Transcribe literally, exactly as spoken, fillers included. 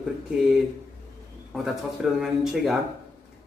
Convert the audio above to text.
Porque eu tava só esperando minha gente chegar.